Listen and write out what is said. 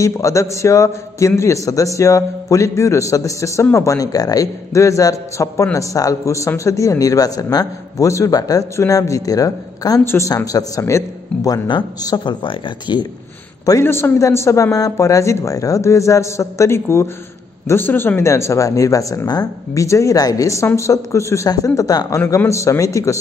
अध्यक्ष, केन्द्रीय सदस्य, पोलिटब्युरो सदस्यसम्म बनेका राई 2056 सालको संसदीय निर्वाचनमा भोजपुरबाट चुनाव जितेर कान्छो सांसद समेत बन्न सफल भएका थिए। पहिलो संविधान सभामा पराजित भएर 2070 को दोस्रो संविधान सभा निर्वाचनमा विजयी राईले संसदको सुशासन तथा अनुगमन समितिको।